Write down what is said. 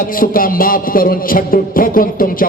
चुका माफ करून छड्डू ठोकून तुमच्या.